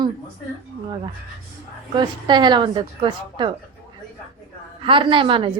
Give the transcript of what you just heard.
बघा, कष्ट ह्याला म्हणतात कष्ट. हार नाही मानायची.